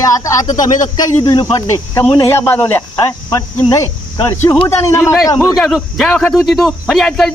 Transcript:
આ તો તમે તો કહી દીધું એનું ફટ નહીં કે હું નહીં આવવાનો લે. હે, પણ એમ નહીં કરશી હું તાની ના માટે. હું કહું છું, જ્યાં વખત હું તું ફરિયાદ કરી.